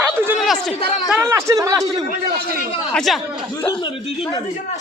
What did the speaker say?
দুজনে লাস্টে, তারা লাস্টে দিব, লাস্টে দিব। আচ্ছা।